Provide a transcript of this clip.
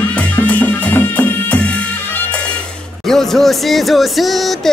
यो झोसी झोसी।